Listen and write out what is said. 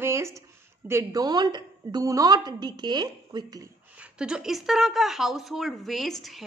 Waste, they do not decay quickly. तो जो इस तरह का house hold waste है।